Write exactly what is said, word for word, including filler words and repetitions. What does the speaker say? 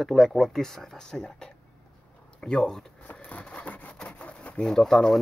Tulee kuule kissaeväs sen jälkeen. Joo. Niin tota noin.